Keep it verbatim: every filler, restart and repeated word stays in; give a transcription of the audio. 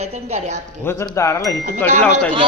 आणि गाडी आत होय, तर दाराला इथं कडी लावता येते.